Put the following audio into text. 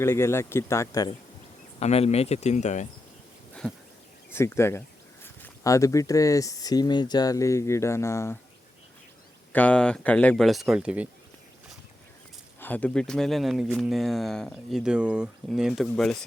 ಗಳಿಗೆಲ್ಲ ಕಿತ್ತು ಹಾಕ್ತಾರೆ, ಆಮೇಲೆ ಮೇಕೆ ತಿಂತವೆ ಸಿಕ್ಕಿದಾಗ. ಅದು ಬಿಟ್ಟರೆ ಸೀಮೆ ಜಾಲಿ ಗಿಡನ ಕಳ್ಳೆಗೆ ಬಳಸ್ಕೊಳ್ತೀವಿ. ಅದು ಬಿಟ್ಟ ಮೇಲೆ ನನಗಿನ್ನು ಇದು ಇನ್ನೆಂತಕ್ಕೆ ಬಳಸಿ.